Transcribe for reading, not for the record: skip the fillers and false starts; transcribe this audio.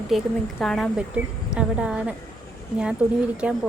നിങ്ങൾക്ക് കാണാൻ പറ്റും. അവിടാണ് ഞാൻ തുണി വിരിക്കാൻ.